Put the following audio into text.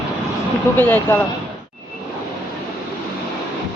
ঢুকে যাই, চলো।